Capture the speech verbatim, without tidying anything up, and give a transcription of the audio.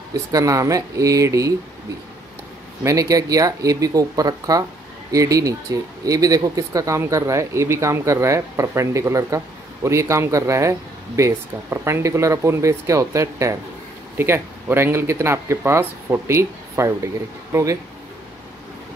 इसका नाम है A D B. मैंने क्या किया, ए बी को ऊपर रखा, ए डी नीचे। ए बी देखो किसका काम कर रहा है, ए बी काम कर रहा है परपेंडिकुलर का, और ये काम कर रहा है बेस का। Perpendicular upon base क्या होता है, टेन, ठीक है। और एंगल कितना आपके पास, forty five degree हो गए।